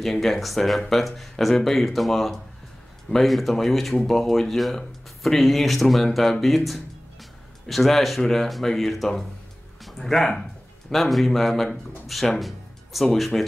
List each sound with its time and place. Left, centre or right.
0.0 s speech: centre